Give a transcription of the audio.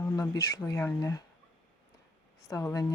Воно більш лояльне ставлення.